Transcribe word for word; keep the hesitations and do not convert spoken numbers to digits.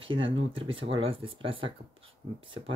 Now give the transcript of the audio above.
Fine, nu trebuie să vă luați despre asta, că se poate.